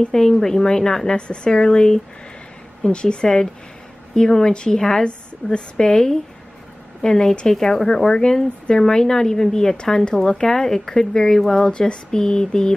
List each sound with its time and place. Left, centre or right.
0.1 s a woman's voice: centre
11.6 s a woman's voice: left